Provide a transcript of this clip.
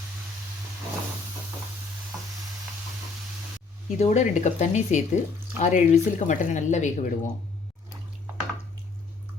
இதோட 2 கப் தண்ணி சேர்த்து 6-7 விசிலுக்கு மட்டனை நல்லா வேக விடுவோம்.